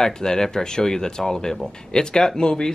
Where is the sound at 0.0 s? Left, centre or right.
Centre.